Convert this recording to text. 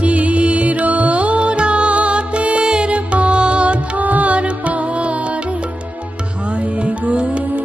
চির রাতের পথার পারে হায় গো।